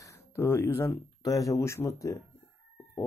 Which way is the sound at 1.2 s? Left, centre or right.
Left.